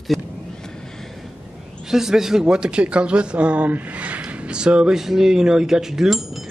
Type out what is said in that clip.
So this is basically what the kit comes with. So basically, you got your glue.